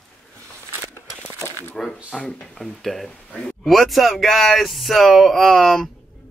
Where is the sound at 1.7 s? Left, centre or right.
Centre.